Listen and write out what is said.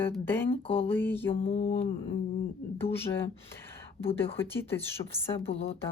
День, коли йому дуже буде хотітись, щоб все було так.